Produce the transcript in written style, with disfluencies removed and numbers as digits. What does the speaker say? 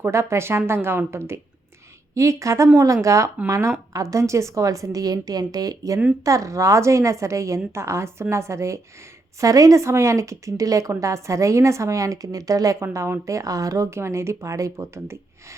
కూడా ప్రశాంతంగా ఉంటుంది. ఈ కథ మూలంగా మనం అర్థం చేసుకోవాల్సింది ఏంటి అంటే, ఎంత రాజైనా సరే, ఎంత ఆస్తున్నా సరే, సరైన సమయానికి తిండి లేకుండా, సరైన సమయానికి నిద్ర లేకుండా ఉంటే ఆ ఆరోగ్యం అనేది పాడైపోతుంది.